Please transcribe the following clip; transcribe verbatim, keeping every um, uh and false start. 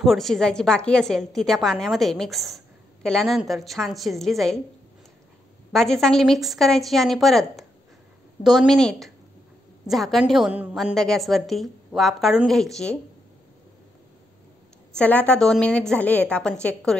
फोड शिजायची बाकी असेल ती त्या पाण्यामध्ये मिक्स केल्यानंतर छान शिजली जाईल. भाजी चांगली मिक्स करायची आणि परत दोन मिनिट झाकण ठेवून मंद गॅसवरती वाफ काढून घ्यायची. चला आता दोन मिनिट झाले आहेत, आपण चेक करूया.